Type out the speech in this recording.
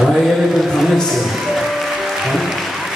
הוא היה ילד בן 15.